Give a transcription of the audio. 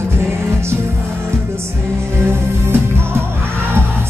Can't you understand?